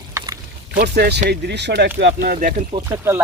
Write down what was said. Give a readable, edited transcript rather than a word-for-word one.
করছে, সেই দৃশ্যটা একটু আপনারা দেখেন। প্রত্যেকটা।